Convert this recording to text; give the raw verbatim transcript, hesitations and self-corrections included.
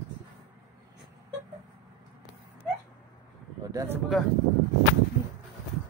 Oh, dance mo ka.